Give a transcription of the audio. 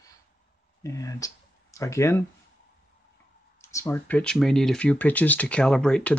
And again, SmartPitch may need a few pitches to calibrate to